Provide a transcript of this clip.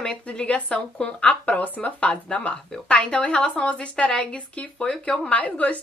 De ligação com a próxima fase da Marvel. Tá, então em relação aos easter eggs, que foi o que eu mais gostei.